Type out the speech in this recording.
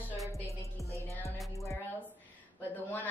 Sure if they make you lay down everywhere else, but the one